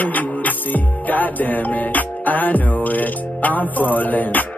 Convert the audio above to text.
You to see. God damn it, I knew it, I'm falling.